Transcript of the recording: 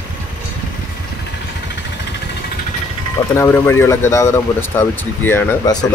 പത്തനാപുരം വഴിയുള്ള ഗതാഗതം പുനഃസ്ഥാപിച്ചിരിക്കുകയാണ്. ബസ്.